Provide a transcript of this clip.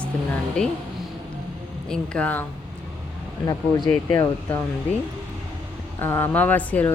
అండి. ఇంకా నా పూజ అయితే అవుతూ ఉంది. అమావాస్య రోజు.